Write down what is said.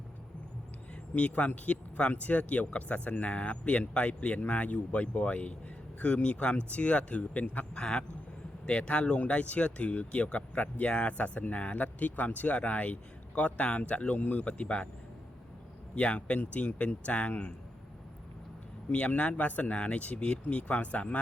มีความคิดความเชื่อเกี่ยวกับศาสนาเปลี่ยนไปเปลี่ยนมาอยู่บ่อยๆ คือมีความเชื่อถือเป็นพักๆ แต่ถ้าลงได้เชื่อถือเกี่ยวกับปรัชญาศาสนาลัทธิความเชื่ออะไร ก็ตามจะลงมือปฏิบัติ อย่างเป็นจริงเป็นจัง มีอำนาจวาสนาในชีวิตมีความสามารถ